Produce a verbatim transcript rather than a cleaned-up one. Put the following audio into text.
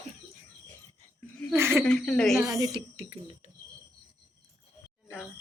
നാല് ടിക് ടിക് ഉണ്ട് കേട്ടോ.